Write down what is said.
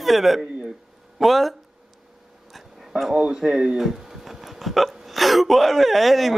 Philip? What? I always hated you. Why are we hating?